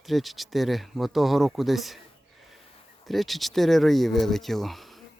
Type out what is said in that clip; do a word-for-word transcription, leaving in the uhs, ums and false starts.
Три чи чотири, бо того року десь три чи чотири рої вилетіло.